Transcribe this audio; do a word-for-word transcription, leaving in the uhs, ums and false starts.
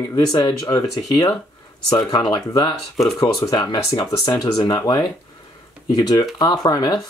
This edge over to here, so kind of like that, but of course without messing up the centers in that way. You could do R prime F.